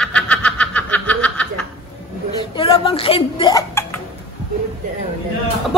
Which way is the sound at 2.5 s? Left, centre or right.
Centre.